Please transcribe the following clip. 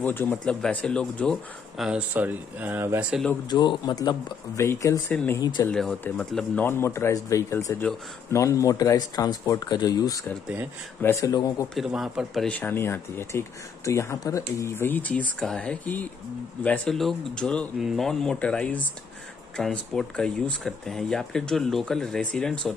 वो जो मतलब वैसे लोग जो वैसे लोग जो मतलब व्हीकल से नहीं चल रहे होते, मतलब non motorised vehicle से, जो non motorised transport का जो यूज़ करते हैं, वैसे लोगों को फिर वहाँ पर परेशानी आती है, ठीक। तो यहाँ पर वही चीज़ कहा है कि वैसे लोग जो non motorised transport का यूज़ करते हैं या फिर जो लोकल रेसिडेंट्स होते।